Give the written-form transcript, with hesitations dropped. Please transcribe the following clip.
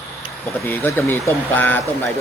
ปกติก็จะมีต้มปลาต้มอะไรด้วย